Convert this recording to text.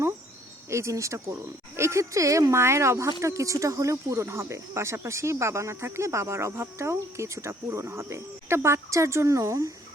এই জিনিসটা করুন। এক্ষেত্রে মায়ের অভাবটা কিছুটা হলেও পূরণ হবে, পাশাপাশি বাবা না থাকলে বাবার অভাবটাও কিছুটা পূরণ হবে। একটা বাচ্চার জন্য।